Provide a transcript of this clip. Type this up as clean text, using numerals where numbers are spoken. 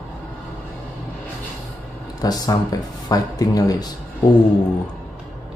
Kita sampai fightingnya guys.